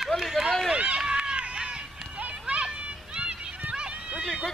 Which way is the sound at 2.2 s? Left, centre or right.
Right.